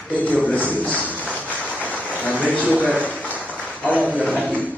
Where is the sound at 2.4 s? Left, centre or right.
Left.